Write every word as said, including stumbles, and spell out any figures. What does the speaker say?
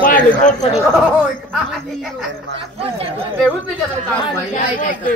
बेहुत नहीं जैसे काम भाई।